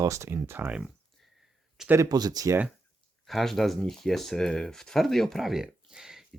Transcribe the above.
Lost in Time. Cztery pozycje, każda z nich jest w twardej oprawie. I